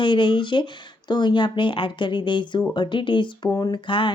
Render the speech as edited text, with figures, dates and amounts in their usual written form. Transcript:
થઈ રહી છે. તો અહીંયા આપણે એડ કરી દઈશું 2.5 ટીસ્પૂન ખાંડ.